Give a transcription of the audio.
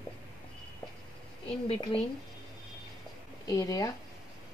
In between area.